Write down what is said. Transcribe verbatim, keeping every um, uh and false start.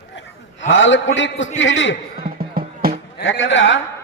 ಹಾಲು ಕುಡಿ, ಕುಸ್ತಿ ಹಿಡಿ. ಯಾಕಂದ್ರ.